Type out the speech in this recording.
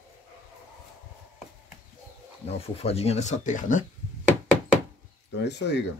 Dá uma fofadinha nessa terra, né? Então é isso aí, galera.